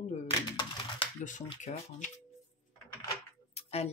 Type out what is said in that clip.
De son cœur. Hein. Allez.